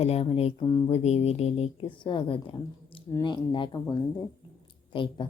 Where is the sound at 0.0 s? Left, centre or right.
Left.